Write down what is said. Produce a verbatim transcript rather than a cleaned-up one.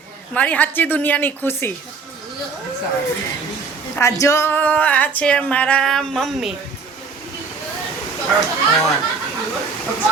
મારી સાચી દુનિયાની ખુશી. આ જો, આ છે મારા મમ્મી.